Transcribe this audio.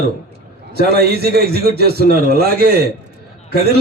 చాలా ఈజీగా ఎగ్జిక్యూట్ చేస్తున్నారు. అలాగే కదిరిలో.